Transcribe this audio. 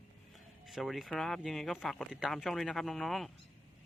สวัสดีครับ ยังไงก็ฝากกดติดตามช่องด้วยนะครับน้องๆ